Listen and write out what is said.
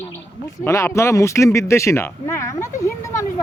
মুসলিম মানে আপনারা মুসলিম বিদ্বেষী না? না, আমরা তো হিন্দু মানুষ।